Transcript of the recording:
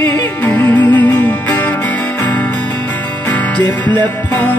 เจ็บและพอ